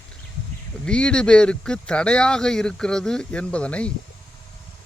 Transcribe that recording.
வீடு பேருக்கு தடையாக இருக்கிறது என்பதனை.